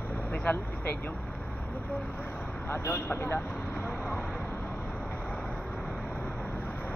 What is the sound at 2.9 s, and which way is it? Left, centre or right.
Speech, left.